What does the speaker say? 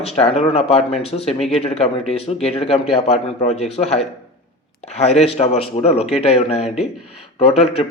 Standalone apartments, semi gated communities, gated community apartment projects, high rise towers కూడా locate అయి ఉన్నాయండి. Total